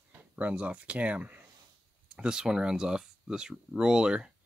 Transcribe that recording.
Runs off the cam. This one runs off this roller.